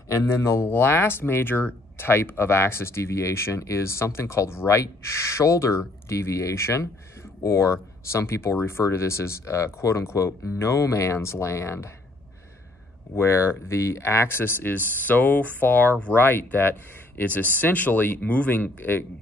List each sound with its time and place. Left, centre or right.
0.1 s speech: left
0.7 s speech: left
13.1 s speech: left